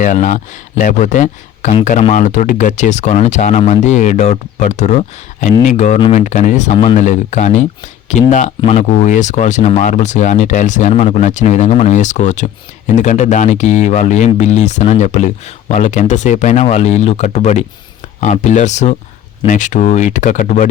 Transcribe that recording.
చేయాలన్నా లేకపోతే కంకర మాలతోటి గచ్చేసుకోవాలని చాలామంది డౌట్ పడుతున్నారు. అన్నీ గవర్నమెంట్కి అనేది సంబంధం లేదు. కానీ కింద మనకు వేసుకోవాల్సిన మార్బుల్స్ కానీ టైల్స్ కానీ మనకు నచ్చిన విధంగా మనం వేసుకోవచ్చు. ఎందుకంటే దానికి వాళ్ళు ఏం బిల్లు ఇస్తానని చెప్పలేదు. వాళ్ళకి ఎంతసేపు అయినా వాళ్ళ ఇల్లు కట్టుబడి పిల్లర్స్ నెక్స్ట్ ఇటుక కట్టుబడి.